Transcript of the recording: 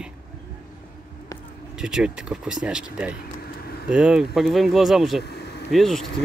Чуть-чуть такой вкусняшки дай. Да я по твоим глазам уже вижу, что тебе.